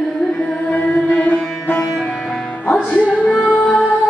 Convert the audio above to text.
Acılar.